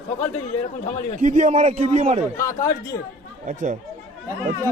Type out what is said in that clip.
সকাল থেকে এরকম ঝামালি। কি দিয়ে মারে, কি দিয়ে মারে? কাঠ দিয়ে। আচ্ছা।